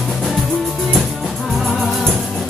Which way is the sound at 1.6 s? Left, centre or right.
Centre.